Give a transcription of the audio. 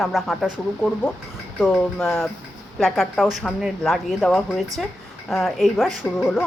আমরা হাঁটা শুরু করব। তো প্ল্যাকার্ডটাও সামনে লাগিয়ে দেওয়া হয়েছে। এইবার শুরু হলো।